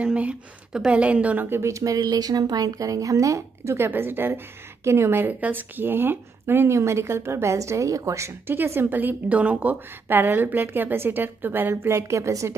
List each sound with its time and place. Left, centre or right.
0.0 s a woman's voice: centre
1.5 s speech: right
3.7 s a woman's voice: right
7.5 s a woman's voice: right
8.5 s a woman's voice: right
11.8 s a woman's voice: right